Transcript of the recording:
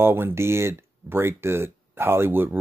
Baldwin did break the Hollywood